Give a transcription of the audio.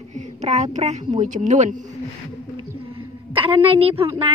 ប្រើប្រាស់មួយចំនួន។ ករណីនេះផងដែរ។